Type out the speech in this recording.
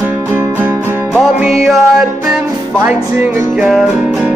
Mommy, I've been fighting again.